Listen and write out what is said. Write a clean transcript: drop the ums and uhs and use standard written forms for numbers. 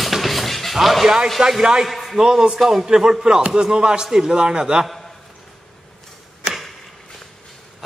Ja, greit, det er greit. Nå skal ordentlige folk prate, så nå vær stille der nede.